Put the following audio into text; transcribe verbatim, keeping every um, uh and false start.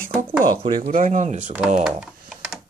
比較はこれぐらいなんですが、